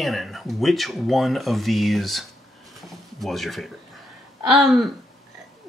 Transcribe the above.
Shannon, which one of these was your favorite?